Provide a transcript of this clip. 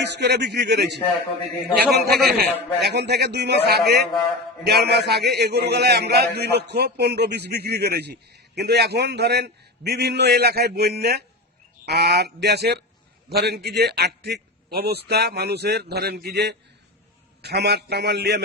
করে বিক্রি করেছি। এখন থেকে 2 মাস আগে, 1.5 মাস আগে এ গরুগুলায় আমরা 2 লক্ষ 15-20 বিক্রি করেছি। কিন্তু এখন ধরেন বিভিন্ন এলাকায় বন্যা আর দেশের ধরেন কি যে আর্থিক অবস্থা, মানুষের ধরেন কি যে খামার টামার নিয়ে।